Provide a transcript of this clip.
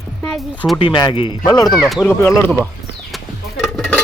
Maggi. Frooti Maggi. വെള്ളം എടുത്തുണ്ടോ? ഒരു കുപ്പി വെള്ളം എടുത്തുണ്ടോ?